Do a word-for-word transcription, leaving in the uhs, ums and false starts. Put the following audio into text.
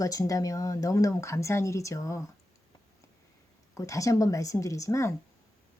준다면 너무너무 감사한 일이죠. 다시 한번 말씀드리지만.